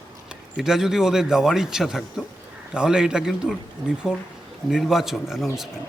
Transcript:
এটা যদি ওদের দেওয়ার ইচ্ছা থাকতো, তাহলে এটা কিন্তু বিফোর নির্বাচন অ্যানাউন্সমেন্ট।